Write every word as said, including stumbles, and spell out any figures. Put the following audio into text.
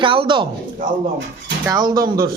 কালদম। কালদম। কালদম। দর্শক।